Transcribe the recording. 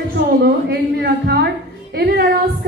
Karaçoğlu, Elmira Kar, Emir Aras.